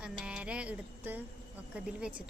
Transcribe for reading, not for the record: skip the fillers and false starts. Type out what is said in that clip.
നേരെ എടുത്ത് ഒക്കെ ഇതിൽ വെച്ചിട്ട്.